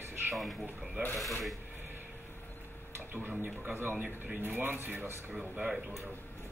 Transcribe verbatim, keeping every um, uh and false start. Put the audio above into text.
Шон Бурком, да, который тоже мне показал некоторые нюансы и раскрыл, да, и тоже.